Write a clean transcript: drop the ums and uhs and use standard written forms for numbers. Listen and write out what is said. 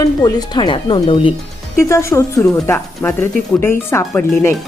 Police ठाण्यात नोंदवली. तिचा शोध सुरू होता, मात्र ती कुठेही सापडली नाही.